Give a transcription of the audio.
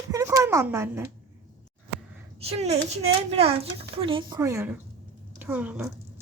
Hani koymam ben de. Şimdi içine birazcık puding koyuyorum. Tozlu.